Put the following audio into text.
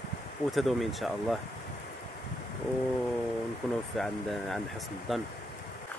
وتدوم ان شاء الله، ونكونوا في عند حسن الظن.